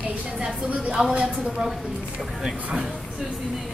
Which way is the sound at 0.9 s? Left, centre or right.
Right.